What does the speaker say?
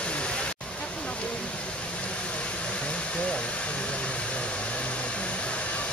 Treppen nach oben.